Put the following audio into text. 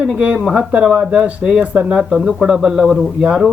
ಮಹತ್ತರವಾದ ಶ್ರೇಯಸ್ಸನ್ನು ತಂದುಕೊಡಬಲ್ಲವರು ಯಾರು?